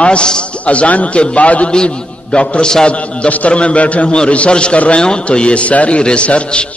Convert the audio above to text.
अजान के बाद भी डॉक्टर साहब दफ्तर में बैठे हों, रिसर्च कर रहे हों, तो ये सारी रिसर्च।